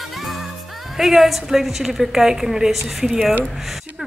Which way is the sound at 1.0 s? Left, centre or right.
Centre.